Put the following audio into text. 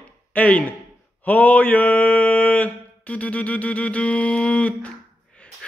1. Hooien! Toet, toet, toet, toet, toet, toet.